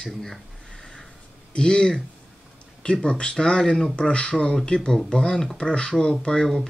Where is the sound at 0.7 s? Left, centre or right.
Centre.